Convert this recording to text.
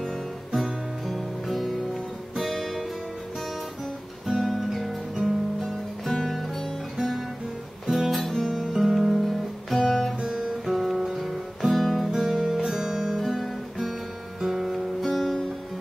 (no speech)